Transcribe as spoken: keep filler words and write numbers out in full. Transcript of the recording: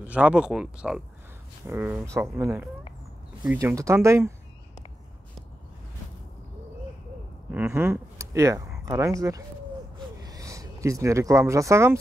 Жабық ол. Мысалы, мысалы, міне, видеомды таңдаймын. Мхм, иә, қараңыздар, кезінде реклама жасағанбыз.